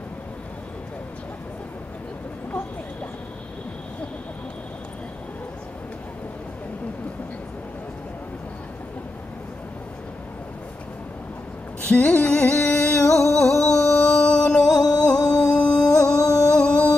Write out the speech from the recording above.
기운우.